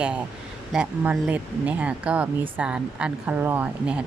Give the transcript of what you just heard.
ก่และเมล็ดนะคะก็มีสารอัลคาลอยด์นะคะ